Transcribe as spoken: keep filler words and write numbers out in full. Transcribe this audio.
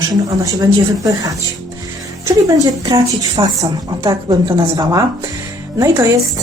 Ono się będzie wypychać, czyli będzie tracić fason, o tak bym to nazwała. No i to jest.